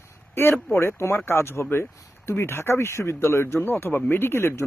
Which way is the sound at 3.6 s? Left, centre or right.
Left.